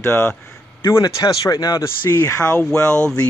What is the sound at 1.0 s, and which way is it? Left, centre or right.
Speech, left.